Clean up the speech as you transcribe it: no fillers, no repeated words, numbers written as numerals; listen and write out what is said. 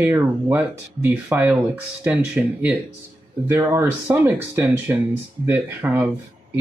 Care what the file extension is. There are some extensions that have